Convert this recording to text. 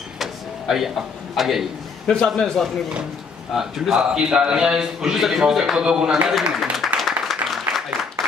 आइए, आप आगे आइए। फिर साथ में। हाँ, आपकी तालियां इस खुशी के मौके को दो गुना।